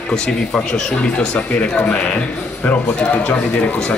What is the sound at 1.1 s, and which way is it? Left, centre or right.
Speech, left.